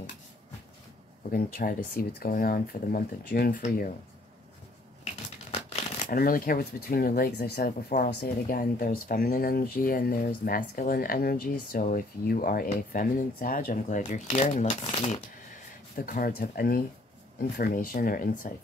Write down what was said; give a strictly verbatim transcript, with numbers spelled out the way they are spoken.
We're going to try to see what's going on for the month of June for you. I don't really care what's between your legs. I've said it before, I'll say it again. There's feminine energy and there's masculine energy. So if you are a feminine Sag, I'm glad you're here. And let's see if the cards have any information or insight.